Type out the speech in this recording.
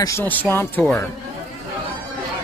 National Swamp Tour.